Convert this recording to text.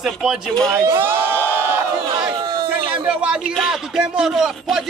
Você pode mais. Você não é meu aliado, demorou, pode.